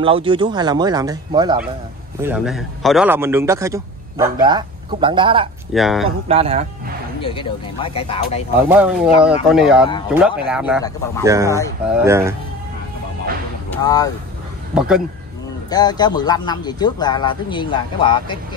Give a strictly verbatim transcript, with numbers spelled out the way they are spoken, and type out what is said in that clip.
Lâu chưa chú hay là mới làm đây? Mới làm đây hả? Mới làm đây hả? Hồi đó là mình đường đất hả chú? Đường đá, khúc đẳng đá đó. Dạ. Có khúc đá hả? Cũng như cái đường này mới cải tạo đây thôi. Ờ mới coi này chủ đất này làm nè. Là cái bờ mẫu Dạ. thôi. Ờ. Dạ. Ờ. Bờ kinh. Chứ chứ mười lăm năm về trước là là tất nhiên là cái bờ cái, cái.